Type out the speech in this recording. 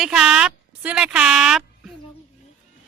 ครับ ซื้ออะไรครับ